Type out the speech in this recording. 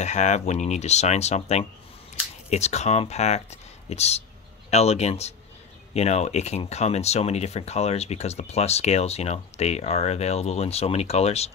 To have when you need to sign something. It's compact, it's elegant, you know, it can come in so many different colors because the plus scales, you know, they are available in so many colors.